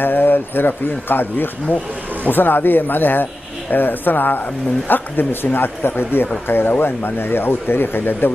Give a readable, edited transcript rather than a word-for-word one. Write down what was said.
الحرفيين قعدوا يخدموا، وصنعة دي معناها صنعة من أقدم الصناعات التقليدية في القيروان، معناها يعود تاريخها إلى الدولة.